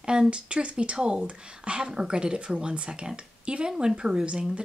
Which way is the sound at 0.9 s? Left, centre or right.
Right.